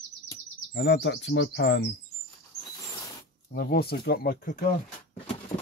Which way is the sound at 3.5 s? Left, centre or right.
Left.